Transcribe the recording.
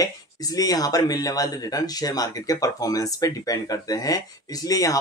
इसलिए यहाँ पर मिलने वाले return share market के परफॉर्मेंस पे डिपेंड करते हैं। इसलिए यहाँ